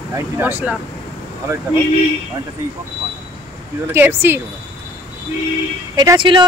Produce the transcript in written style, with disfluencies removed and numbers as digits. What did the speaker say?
মশলা। KFC। এটা ছিল।